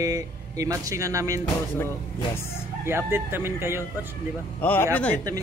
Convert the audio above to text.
I-matching na namin to. So, Yes. I-update namin kayo, coach, di ba? Oh, update na. I-update namin.